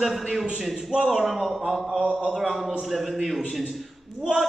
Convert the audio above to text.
Live in the oceans? What other animals live in the oceans? What